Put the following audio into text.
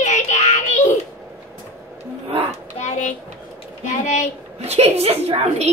Daddy! Daddy. Daddy. He's just drowning.